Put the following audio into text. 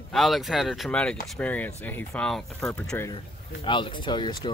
Alex had a traumatic experience and he found the perpetrator. Alex, tell your story.